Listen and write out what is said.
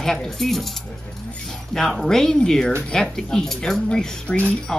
Have to feed them. Now, reindeer have to eat every 3